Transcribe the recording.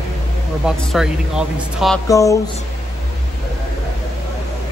We're about to start eating all these tacos.